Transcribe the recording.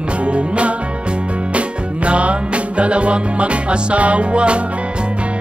Bunga ng dalawang mag-asawa.